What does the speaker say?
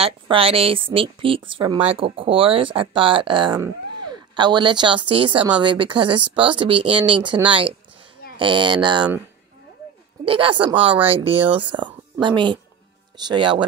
Black Friday sneak peeks from Michael Kors. I thought I would let y'all see some of it because it's supposed to be ending tonight. And they got some all right deals. So let me show y'all what.